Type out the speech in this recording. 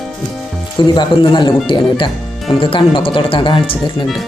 കുഞ്ഞിപ്പാപ്പ ഇന്ന് നല്ല കുട്ടിയാണ് കേട്ടാ. നമുക്ക് കണ്ണൊക്കെ തുടക്കാൻ കാണിച്ചു തരുന്നുണ്ട്.